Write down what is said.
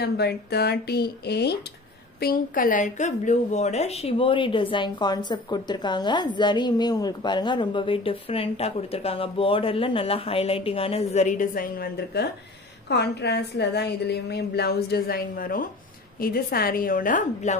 Number 38, pink கலருக்கு blue border, shibori design concept கொடுத்துருக்காங்க. ஜரியுமே உங்களுக்கு பாருங்கள் ரொம்பவே டிஃப்ரெண்ட்டாக கொடுத்துருக்காங்க. பார்டரில் நல்லா ஹைலைட்டிங்கான ஜரி டிசைன் வந்திருக்கு. கான்ட்ராஸ்டில் தான் இதுலேயுமே ப்ளவுஸ் டிசைன் வரும். இது சாரியோட ப்ளவுஸ்.